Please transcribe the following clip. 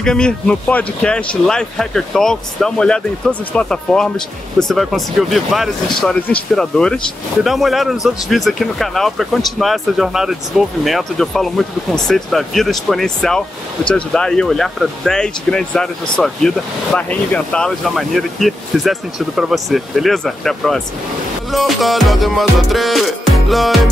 Siga-me no podcast Lifehacker Talks, dá uma olhada em todas as plataformas, você vai conseguir ouvir várias histórias inspiradoras e dá uma olhada nos outros vídeos aqui no canal para continuar essa jornada de desenvolvimento, onde eu falo muito do conceito da vida exponencial, vou te ajudar aí a olhar para 10 grandes áreas da sua vida para reinventá-las da maneira que fizer sentido para você, beleza? Até a próxima! Loca, la que más atreve. La.